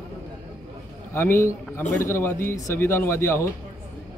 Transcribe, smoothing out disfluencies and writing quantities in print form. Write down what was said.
आम्ही आंबेडकरवादी, संविधानवादी आहोत.